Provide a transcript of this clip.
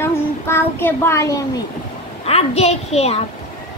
हूँ काऊ के बारे में। आप देखिए आप।